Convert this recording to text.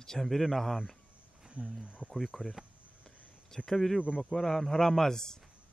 Icya mbere ni ahantu ho kubikorera. Icya kabiri, ugomba kuba ari ahantu hari amazi.